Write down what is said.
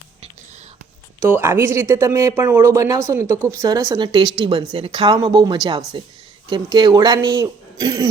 તો આવી જ રીતે તમે પણ ઓળો બનાવશો ને તો ખૂબ સરસ અને ટેસ્ટી બનશે અને ખાવામાં બહુ મજા આવશે, કેમ કે ઓળાની.